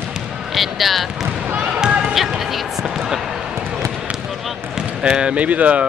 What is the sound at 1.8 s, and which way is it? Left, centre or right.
Basketball bounce, right.